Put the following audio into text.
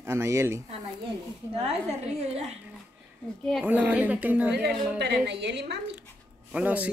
Anayeli. Anayeli. Ay, se ríe, ¿verdad? Hola, Valentina. Para Anayeli, mami. Hola, sí.